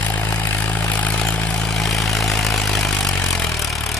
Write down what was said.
(no speech)